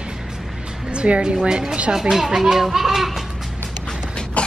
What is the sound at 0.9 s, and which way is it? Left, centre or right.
Speech, right.